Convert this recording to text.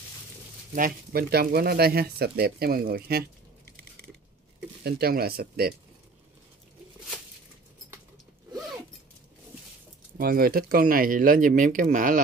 Đây, bên trong của nó đây ha, sạch đẹp nha mọi người ha. Bên trong là sạch đẹp. Mọi người thích con này thì lên giùm em cái mã là.